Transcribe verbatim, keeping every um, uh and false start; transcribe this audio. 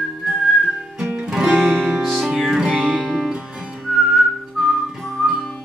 Please hear me.